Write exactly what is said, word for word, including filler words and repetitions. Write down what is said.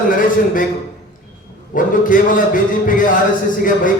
Narration ಬೇಕು. ಒಂದು ಕೇವಲ ಬಿಜೆಪಿಗೆ, ಆರ್ ಎಸ್ ಎಸ್ಗೆ ಬೈ.